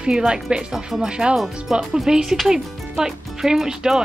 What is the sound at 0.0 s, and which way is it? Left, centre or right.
Speech, right.